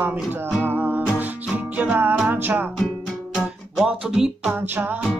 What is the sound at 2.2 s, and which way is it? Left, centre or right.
Music, right.